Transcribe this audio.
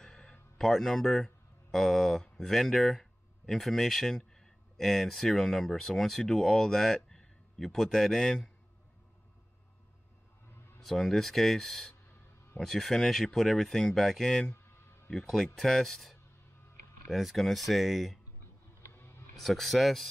Part number, vendor information, and serial number. So once you do all that, you put that in. So in this case, once you finish, you put everything back in, you click test, then it's gonna say success.